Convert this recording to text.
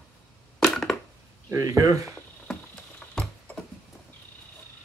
There you go.